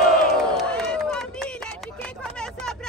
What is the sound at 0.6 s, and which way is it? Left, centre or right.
Run, centre.